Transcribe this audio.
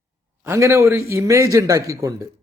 അങ്ങനെ ഒരു ഇമേജ് ഉണ്ടാക്കിക്കൊണ്ട്.